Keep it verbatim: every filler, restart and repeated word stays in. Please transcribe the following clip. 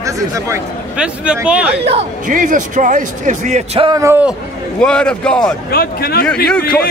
This is the point. This is the point. Jesus Christ is the eternal Word of God. God cannot be you, you created.